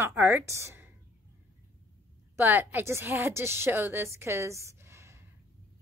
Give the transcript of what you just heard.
Art, but I just had to show this because